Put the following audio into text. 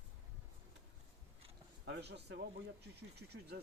А ви що з села, бо я б чуть-чуть, чуть-чуть.